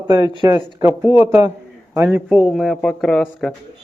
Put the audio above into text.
Часть капота, а не полная покраска.